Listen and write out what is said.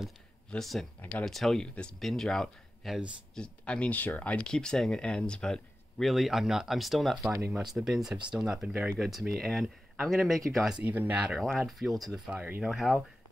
Listen, I gotta tell you, this bin drought has just, I mean, sure, I keep saying it ends, but really, I'm still not finding much. The bins have still not been very good to me, and I'm gonna make you guys even madder. I'll add fuel to the fire. You know how?